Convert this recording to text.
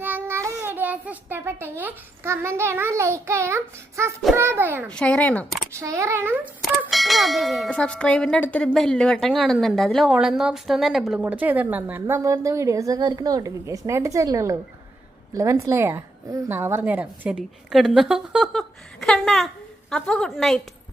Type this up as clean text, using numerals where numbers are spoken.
ഞങ്ങളുടെ വീഡിയോസ് ഇഷ്ടപ്പെട്ടെങ്കിൽ കമന്റ് ചെയ്യണം, ലൈക്ക് ചെയ്യണം, സബ്സ്ക്രൈബ് ചെയ്യണം, ഷെയർ ചെയ്യണം. ഷെയർ ചെയ്യണം, സബ്സ്ക്രൈബ് ചെയ്യണം. സബ്സ്ക്രൈബിന്റെ അടുത്തൊരു ബെല്ല് ബട്ടൺ കാണുന്നുണ്ട്. അതിൽ ഓൾ എന്ന ഓപ്ഷൻ ഒന്ന് എനേബിളും കൂടെ ചെയ്തിടണം. എന്നാലും നമ്മൾ വീഡിയോസൊക്കെ അവർക്ക് നോട്ടിഫിക്കേഷനായിട്ട് ചെല്ലുള്ളൂ. അല്ല, മനസ്സിലായാ? നാളെ പറഞ്ഞുതരാം. ശരി, കിടന്നോ കണ്ണാ. അപ്പോൾ ഗുഡ് നൈറ്റ്.